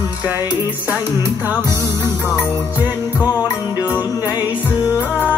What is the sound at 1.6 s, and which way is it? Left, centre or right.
Music, right.